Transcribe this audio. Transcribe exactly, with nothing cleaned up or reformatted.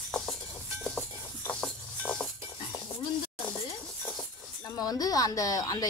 உளுந்து வந்து நம்ம வந்து அந்த அந்த.